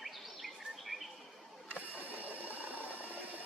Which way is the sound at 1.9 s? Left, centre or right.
Right.